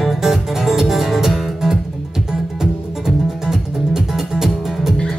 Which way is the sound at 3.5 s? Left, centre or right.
Centre.